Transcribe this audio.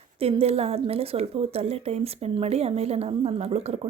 ತಿಂದೆಲ್ಲ ಆದಮೇಲೆ ಸ್ವಲ್ಪ ಹೊತ್ತು ಅಲ್ಲೇ ಟೈಮ್ ಸ್ಪೆಂಡ್ ಮಾಡಿ ಆಮೇಲೆ ನಾನು ನನ್ನ ಮಗಳು ಕರ್ಕೊಂಡು.